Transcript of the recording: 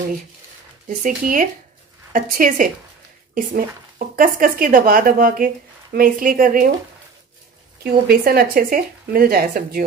जिससे कि ये अच्छे से इसमें और कस कस के दबा दबा के मैं इसलिए कर रही हूँ कि वो बेसन अच्छे से मिल जाए सब्जियों।